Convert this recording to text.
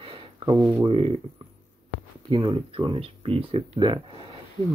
Кого вы кинули в черный список, да.